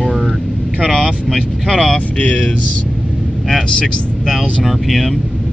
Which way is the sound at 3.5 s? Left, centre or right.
Centre.